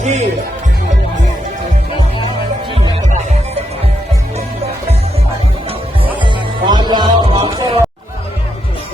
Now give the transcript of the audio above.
ที่ ความยาวของเส้น